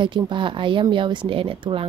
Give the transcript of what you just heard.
Daging paha ayam ya, wis ndek enek tulang.